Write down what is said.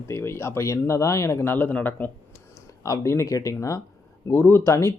தேவை. அப்போ என்ன தான் எனக்கு நல்லது நடக்கும் அப்படின்னு கேட்டிங்கன்னா, குரு.